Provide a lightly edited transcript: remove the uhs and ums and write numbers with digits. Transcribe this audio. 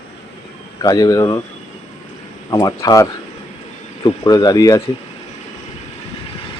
কাজে বেরোনোর। আমার থার চুপ করে দাঁড়িয়ে আছে।